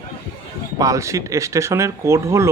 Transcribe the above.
পালশিট স্টেশনের কোড হলো।